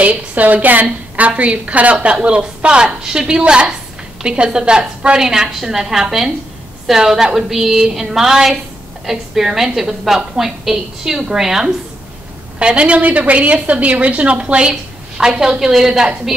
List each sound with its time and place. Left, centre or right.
0.0 s a woman's voice: right; by 11.7 s centre
12.5 s a woman's voice: right